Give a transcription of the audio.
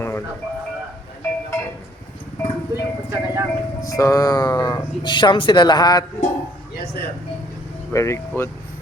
Ito yung pagkakayang. So, siyam sila lahat. Yes, sir. Very good.